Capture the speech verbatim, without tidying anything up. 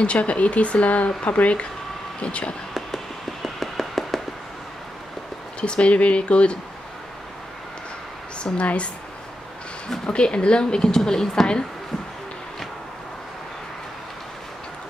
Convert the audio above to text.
Check it is the fabric. You can check. It is very very good. So nice. Okay, and then we can check the inside.